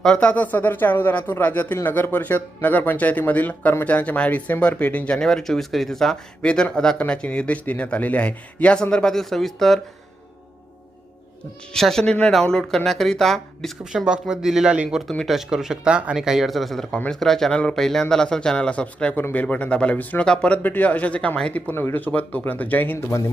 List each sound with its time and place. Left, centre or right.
0.2 s a man's voice: left
5.2 s a man's voice: centre
6.4 s a man's voice: centre
11.7 s a man's voice: centre
13.9 s a man's voice: centre
20.6 s a man's voice: left
21.5 s a man's voice: left
23.0 s speech: left